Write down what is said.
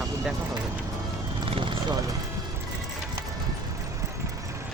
ঠাকুর দেখা হবে। তো চলো।